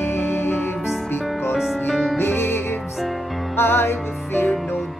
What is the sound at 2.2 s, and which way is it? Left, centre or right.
Music, left.